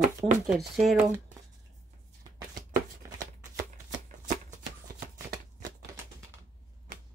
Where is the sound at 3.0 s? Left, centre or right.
Centre.